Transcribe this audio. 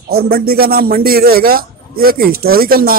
और मंडी का नाम मंडी ही रहेगा। एक हिस्टोरिकल नाम।